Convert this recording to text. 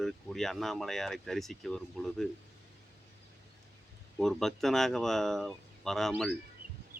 இருக்கக்கூடிய அண்ணாமலையாரை தரிசிக்க வரும் பொழுது ஒரு பக்தனாக வராமல்.